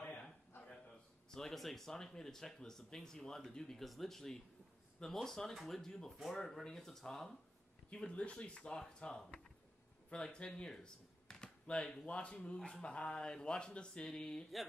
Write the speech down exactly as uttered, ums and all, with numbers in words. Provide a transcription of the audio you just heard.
Yeah, I got those. So like I was saying, Sonic made a checklist of things he wanted to do because literally, the most Sonic would do before running into Tom, he would literally stalk Tom for like ten years. Like, watching movies from behind, watching the city. Yeah.